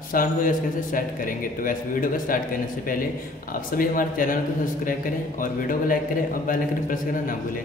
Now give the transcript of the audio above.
Sound को guys कैसे set करेंगे। तो गाइस वीडियो को स्टार्ट करने से पहले आप सभी हमारे चैनल को सब्सक्राइब करें और वीडियो को लाइक करें और bell icon press करना ना भूलें।